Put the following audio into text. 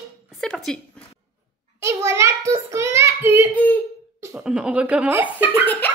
C'est parti. Et voilà tout ce qu'on a eu. On recommence.